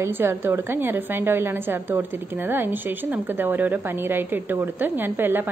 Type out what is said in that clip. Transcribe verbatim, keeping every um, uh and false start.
Oil ചേർത്ത് കൊടുക്കാം. ഞാൻ റിഫൈൻഡ് ഓയിലാണ് ചേർത്ത് കൊടുത്തിരിക്കുന്നത്. അതിനുശേഷം നമുക്കിത് ഓരോരോ പനീറായിട്ട് ഇട്ട് കൊടുത്ത് ഞാനിപ്പോൾ എല്ലാ